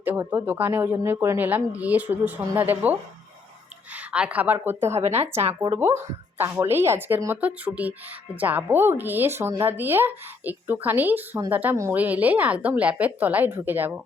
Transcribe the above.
হতো দোকানে, ওই জন্যই করে নিলাম। গিয়ে শুধু সন্ধ্যা দেবো, আর খাবার করতে হবে না, চা করব, তাহলেই আজকের মতো ছুটি। যাব গিয়ে সন্ধ্যা দিয়ে একটুখানি সন্ধ্যাটা মরে এলেই একদম ল্যাপের তলায় ঢুকে যাব।